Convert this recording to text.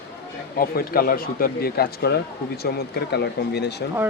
Off white colour, সুতার দিয়ে কাজ করা, খুবই চমৎকার কালার কম্বিনেশন।